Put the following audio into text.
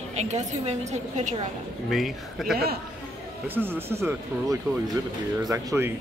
And guess who made me take a picture of him? Me? Yeah. This is a really cool exhibit here. There's actually